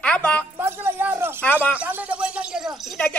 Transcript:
ஆமா. பஸ்ல ஏறுறோம். ஆமா. கண்டக்டர் போய் என்ன கேக்குறோம்? என்ன?